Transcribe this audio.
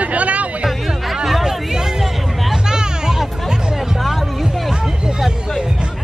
1 hour. In Bali, you can't get this everywhere.